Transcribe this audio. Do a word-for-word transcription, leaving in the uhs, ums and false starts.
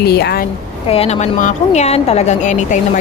Kaya naman mga kungyan, talagang anytime na.